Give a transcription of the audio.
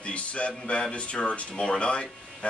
The Seddon Baptist Church tomorrow night.